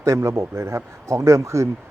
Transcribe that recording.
เต็มระบบเลยนะครับ ของเดิมคือ